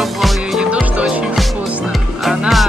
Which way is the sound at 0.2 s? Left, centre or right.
Centre.